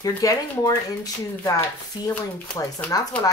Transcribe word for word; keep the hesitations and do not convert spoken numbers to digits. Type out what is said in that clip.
You're getting more into that feeling place. And that's what I